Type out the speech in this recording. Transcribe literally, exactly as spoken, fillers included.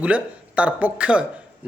তার পক্ষে।